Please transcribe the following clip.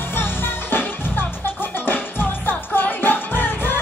นั่งกันอยู่ตอบแต่คนแต่คุยโทรศัพท์คอยยกมือขึ้น